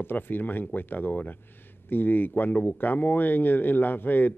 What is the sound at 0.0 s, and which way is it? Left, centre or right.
Speech, left.